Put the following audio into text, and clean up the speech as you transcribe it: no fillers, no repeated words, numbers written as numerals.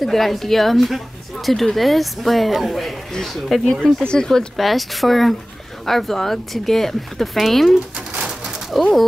A good idea to do this, but if you think this is what's best for our vlog to get the fame, oh.